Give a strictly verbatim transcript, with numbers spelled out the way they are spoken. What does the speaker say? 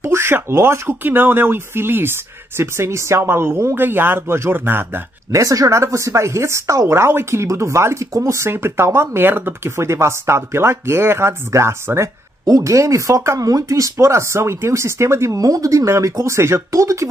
Puxa, lógico que não, né, o infeliz? Você precisa iniciar uma longa e árdua jornada. Nessa jornada você vai restaurar o equilíbrio do vale, que como sempre tá uma merda, porque foi devastado pela guerra, a desgraça, né? O game foca muito em exploração e tem um sistema de mundo dinâmico, ou seja, tudo que